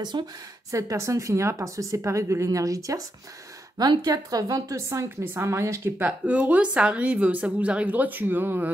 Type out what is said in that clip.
Cette personne finira par se séparer de l'énergie tierce. 24, 25, mais c'est un mariage qui n'est pas heureux, ça arrive, ça vous arrive droit dessus, hein.